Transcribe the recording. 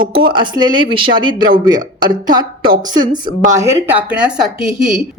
नको असलेले विषारी द्रव्य अर्थात टॉक्सिन्स बाहेर टाकण्यासाठीही.